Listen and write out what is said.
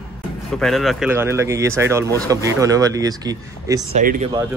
तो पैनल रख के लगाने लगे। ये side almost complete होने वाली है इसकी। इस साइड के बाद जो।